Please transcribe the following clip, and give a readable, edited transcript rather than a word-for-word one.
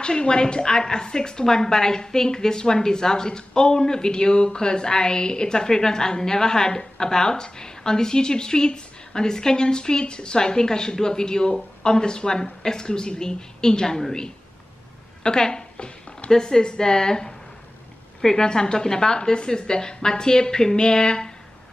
Actually wanted to add a sixth one, but I think this one deserves its own video because it's a fragrance I've never heard about on these YouTube streets, on these Kenyan streets. So I think I should do a video on this one exclusively in January. Okay, this is the fragrance I'm talking about. This is the Matiere Premiere.